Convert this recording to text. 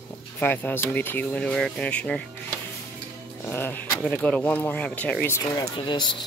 5,000 BTU window air conditioner. I'm gonna go to one more Habitat Restore after this.